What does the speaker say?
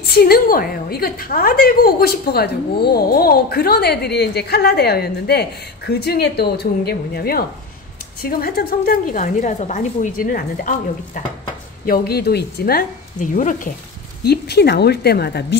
미치는 거예요. 이거 다 들고 오고 싶어가지고 그런 애들이 이제 칼라데아였는데 그 중에 또 좋은 게 뭐냐면 지금 한참 성장기가 아니라서 많이 보이지는 않는데 아 여기 있다. 여기도 있지만 이제 요렇게 잎이 나올 때마다.